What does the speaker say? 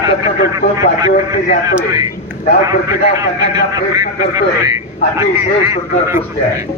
तो पाठीवरती जातोय, डाव प्रतिडाव करण्याचा प्रयत्न करतोय. अतिशय सुंदर कुस्ती आहे.